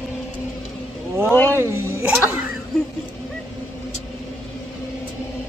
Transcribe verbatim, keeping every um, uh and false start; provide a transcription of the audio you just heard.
Uy!